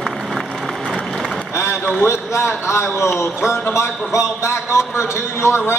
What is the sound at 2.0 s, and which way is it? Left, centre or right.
Speech, left.